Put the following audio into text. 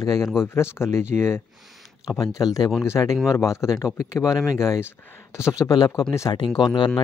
Icon को भी press कर लीजिए। अपन चलते हैं फ़ोन की सेटिंग में और बात करते हैं टॉपिक के बारे में गाइस। तो सबसे पहले आपको अपनी सेटिंग को ऑन करना है।